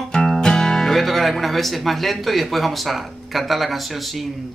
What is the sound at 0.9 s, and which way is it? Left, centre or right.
Speech, centre.